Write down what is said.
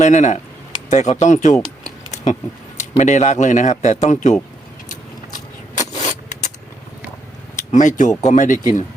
เลยนั่นน่ะ แต่ก็ต้องจูบ ไม่ได้รักเลยนะครับ แต่ต้องจูบ ไม่จูบก็ไม่ได้กิน